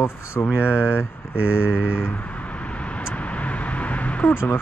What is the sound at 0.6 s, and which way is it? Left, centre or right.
Speech, left.